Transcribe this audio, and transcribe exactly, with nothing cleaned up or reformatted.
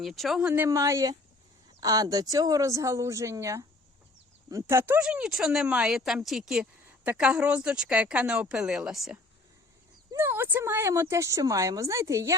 Нічого немає, а до цього розгалуження та теж нічого немає, там тільки така гроздочка, яка не опилилася. Ну, оце маємо те, що маємо. Знаєте, я.